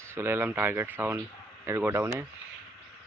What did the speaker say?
চলে এলাম target sound এর গোডাউনে।